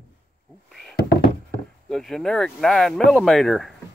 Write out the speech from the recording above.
Oops. The generic 9mm.